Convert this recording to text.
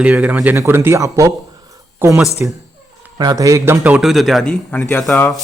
वगैरे, म्हणजे जेणेकरून ती आपोआप कोमजतील. पण आता हे एकदम टवटवीत होते आधी आणि ते आता.